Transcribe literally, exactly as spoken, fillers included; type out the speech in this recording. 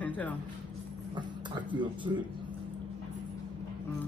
Can't tell. I feel sick. Mm.